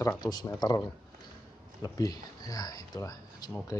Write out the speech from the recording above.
100 meter lebih. Ya, itulah. Semoga.